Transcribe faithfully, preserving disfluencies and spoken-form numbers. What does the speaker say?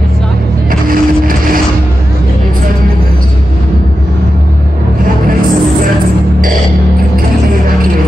Your place is deserted. Completely evacuated.